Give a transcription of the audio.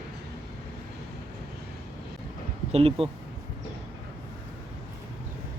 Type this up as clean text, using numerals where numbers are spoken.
தள்ளி போ.